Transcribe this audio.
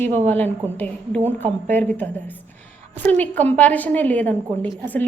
అవ్వాలనుకుంటే don't compare with others. అసలు మీకు కంపారిజనే లేదనుకోండి, అసలు.